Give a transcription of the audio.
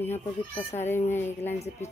यहाँ पर भी पसारे हुए हैं एक लाइन से पीछे।